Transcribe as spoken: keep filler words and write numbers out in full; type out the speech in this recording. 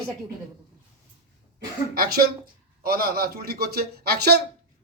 এটা কি উঠে দেবো তোকে। অ্যাকশন। ও না না, চুল ঠিক করছে। অ্যাকশন।